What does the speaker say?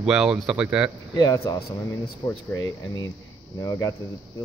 Well and stuff like that? Yeah, that's awesome. I mean, the support's great. I mean, I got the